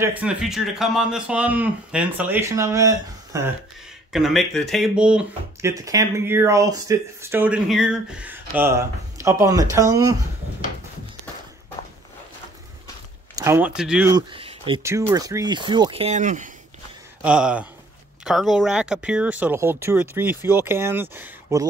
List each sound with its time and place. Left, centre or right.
0.0 s speech: centre
4.1 s speech: centre
13.4 s speech: centre
14.1 s speech: right
17.2 s speech: centre